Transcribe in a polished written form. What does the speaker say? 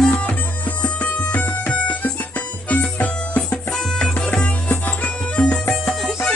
(no speech)